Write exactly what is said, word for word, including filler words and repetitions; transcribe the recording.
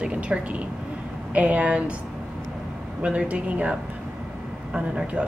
Dig in Turkey. And when they're digging up on an archaeological